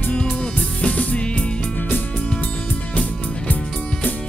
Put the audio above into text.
Tool that you see.